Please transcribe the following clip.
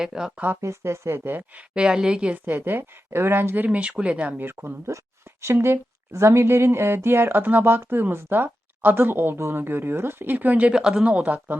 KPSS'de veya LGS'de öğrencileri meşgul eden bir konudur. Şimdi zamirlerin diğer adına baktığımızda adıl olduğunu görüyoruz. İlk önce bir adına odaklanalım.